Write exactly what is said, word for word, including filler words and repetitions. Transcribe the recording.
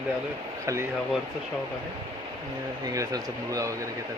आलो खाली. हा वरचं शॉप आहे आणि इंगळे सरचा मुलगा वगैरे घेतात.